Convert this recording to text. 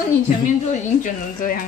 你前面就已经卷成这样。